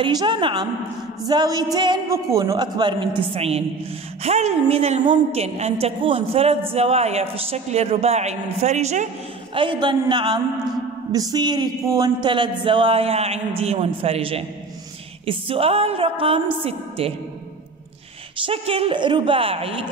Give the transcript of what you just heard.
نعم، زاويتين بكونوا أكبر من 90. هل من الممكن أن تكون ثلاث زوايا في الشكل الرباعي منفرجة؟ أيضا نعم، بصير يكون ثلاث زوايا عندي منفرجة. السؤال رقم 6، شكل رباعي.